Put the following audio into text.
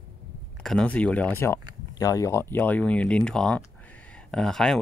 可能是有疗效，要用于临床。含有。